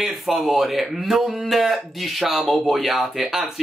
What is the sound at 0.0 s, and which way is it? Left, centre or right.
Speech, centre.